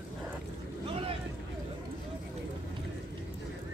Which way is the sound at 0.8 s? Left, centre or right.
Right.